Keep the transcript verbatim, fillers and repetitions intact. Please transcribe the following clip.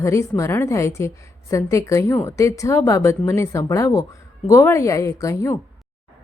હરિસ્મરણ થાય છે. સંતે કહ્યું, તે છ બાબત મને સંભળાવો. ગોવાળિયાએ કહ્યું.